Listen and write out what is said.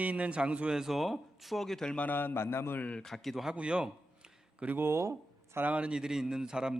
있는 장소에서 추억이 될 만한 만남을 갖기도 하고요. 그리고 사랑하는 이들이 있는 사람.